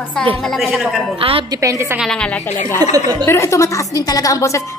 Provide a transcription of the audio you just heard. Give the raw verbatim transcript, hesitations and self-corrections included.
Sa ngalang-ngala ko. Ah, depende sa ngalangala talaga. Pero ito, mataas din talaga ang boses.